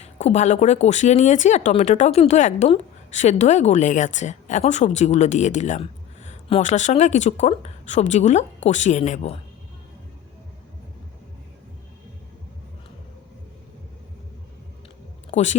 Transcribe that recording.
খুব ভালো করে কষিয়ে নিয়েছি আর টমেটোটাও কিন্তু একদম সেদ্ধ হয়ে গলে গেছে। এখন সবজিগুলো দিয়ে দিলাম। মশলার সঙ্গে কিছুক্ষণ সবজিগুলো কষিয়ে নেব। কষিয়ে।